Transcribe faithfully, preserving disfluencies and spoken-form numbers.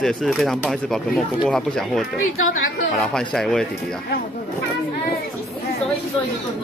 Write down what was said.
这也是非常棒一只宝可梦，不过他不想获得。好了，换下一位弟弟啦。